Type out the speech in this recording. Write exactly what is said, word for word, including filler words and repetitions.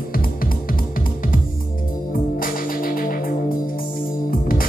(no speech)